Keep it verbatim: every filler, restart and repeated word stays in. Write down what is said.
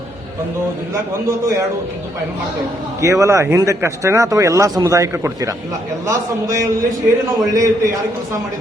ಒಂದು ಜಿಲ್ಲಾಕ್ಕೆ ಒಂದು ಅಥವಾ ಎರಡು ಫೈನಲ್ ಮಾಡ್ತಾ ಇದ್ದೀವಿ. ಕೇವಲ ಹಿಂದಕ್ಕಷ್ಟೇನಾ ಅಥವಾ ಎಲ್ಲಾ ಸಮುದಾಯಕ್ಕೆ ಕೊಡ್ತೀರಾ? ಇಲ್ಲ, ಎಲ್ಲಾ ಸಮುದಾಯದಲ್ಲಿ ಸೇರಿ ನಾವು ಒಳ್ಳೆ ರೀತಿ ಯಾರು ಕೆಲಸ ಮಾಡಿದ್ದಾರೆ.